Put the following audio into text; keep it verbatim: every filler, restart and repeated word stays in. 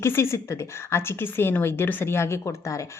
ಚಿಕಿತ್ಸೆ ಸಿಗ್ತದೆ. ಆ ಚಿಕಿತ್ಸೆಯನ್ನು ವೈದ್ಯರು ಸರಿಯಾಗಿ ಕೊಡ್ತಾರೆ.